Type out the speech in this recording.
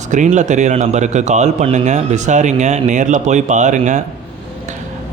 ஸ்க்ரீனில் தெரிகிற நம்பருக்கு கால் பண்ணுங்கள், விசாரிங்க, நேரில் போய் பாருங்கள்.